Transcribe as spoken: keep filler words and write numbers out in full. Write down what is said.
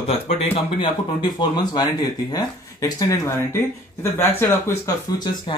But ये company आपको twenty four months warranty देती है, एक्सटेंडेड वारंटी। इधर बैक साइड आपको इसका फीचर्स क्या।